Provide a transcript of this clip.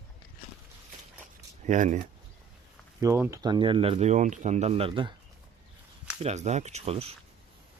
Yani yoğun tutan yerlerde, yoğun tutan dallarda biraz daha küçük olur.